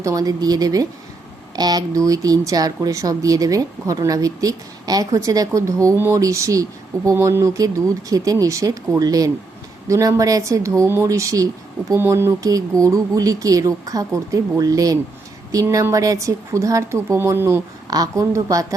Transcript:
তোমাদের দিয়ে দেবে 1 2 3 4 করে সব দিয়ে দেবে ঘটনাভিত্তিক। 1 হচ্ছে দেখো, ধৌম্য ঋষি উপমন্যুকে দুধ খেতে নিষেধ করলেন। 2 নম্বরে আছে ধৌম্য ঋষি উপমন্যুকে গরুগুলিকে রক্ষা করতে বললেন। 3 নম্বরে আছে ক্ষুধার্ত উপমন্যু আকন্দ পাতা।